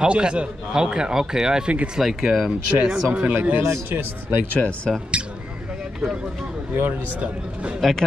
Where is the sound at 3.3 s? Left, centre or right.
Right.